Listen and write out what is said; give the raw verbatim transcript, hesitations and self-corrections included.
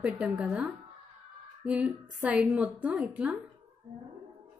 పెట్టాం కదా, ఈ సైడ్ మొత్తం ఇట్లా.